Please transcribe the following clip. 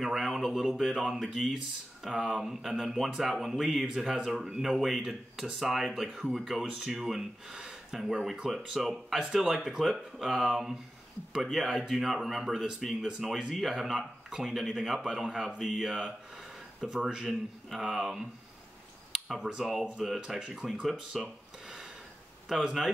Around a little bit on the geese, and then once that one leaves, it has no way to decide like who it goes to and where we clip. So I still like the clip, but yeah, I do not remember this being this noisy. I have not cleaned anything up. I don't have the version of Resolve to actually clean clips, so that was nice.